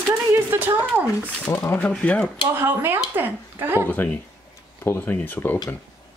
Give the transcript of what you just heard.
Going to use the tongs. Well, I'll help you out. Well, help me out then. Go ahead. Pull the thingy. Pull the thingy so it'll open.